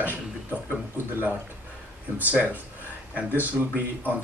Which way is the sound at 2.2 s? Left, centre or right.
Right.